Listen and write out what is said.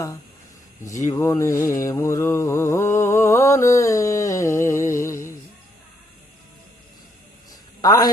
জীবনে মরণে।